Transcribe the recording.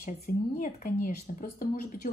Нет, конечно, просто, может быть, у